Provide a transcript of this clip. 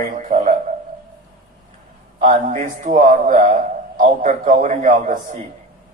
In color. And these two are the outer covering of the seed.